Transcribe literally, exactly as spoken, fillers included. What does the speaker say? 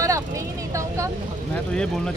अपने ही नेताओं का। मैं तो ये बोलना।